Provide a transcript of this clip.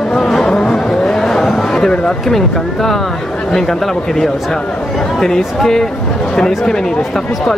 De verdad que me encanta la Boquería, o sea, tenéis que venir. Está justo al